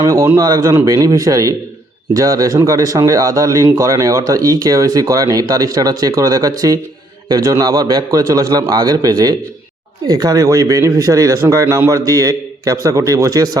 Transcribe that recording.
আমি অন্য আরেকজন বেনিফিশিয়ারি যার রেশন কার্ডের সঙ্গে আধার লিঙ্ক করা নেই, অর্থাৎ eKYC করা নেই, তার স্ট্যাটাস চেক করে দেখাচ্ছি। এর জন্য আবার ব্যাক করে চলে আসলাম আগের পেজে। এখানে ওই বেনিফিশিয়ারি রেশন কার্ডের নাম্বার দিয়ে ক্যাপচা কোডটি বসিয়ে।